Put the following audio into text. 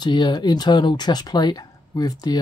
The internal chest plate with the